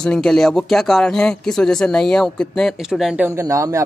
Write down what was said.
के लिए। अब वो क्या कारण है, किस वजह से नहीं है, कितने स्टूडेंट है, उनके नाम मैं।